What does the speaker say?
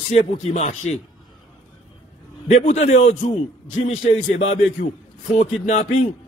Pou ki mache. Depi w tande yo di w Jimmy Cherizier Barbecue fon kidnapping.